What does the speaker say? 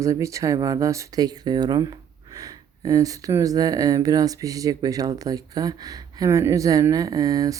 Bir çay bardağı süt ekliyorum. Sütümüz de biraz pişecek 5-6 dakika. Hemen üzerine.